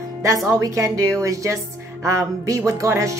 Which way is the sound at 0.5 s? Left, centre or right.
Right.